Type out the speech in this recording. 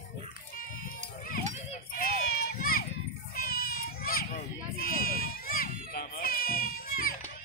Throw you. Time up.